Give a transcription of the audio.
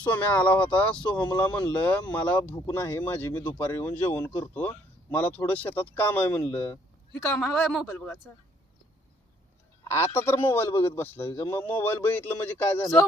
सोम्या आला होता. सोहमला म्हणलं मला भूक नाही माझी, मी दुपारी येऊन जेवण करतो, मला थोडं शेतात काम आहे म्हणलं. हे काम आहे मोबाईल बघायचं. आता तर मोबाईल बघत बसला, मग मोबाईल बघितलं म्हणजे काय झालं?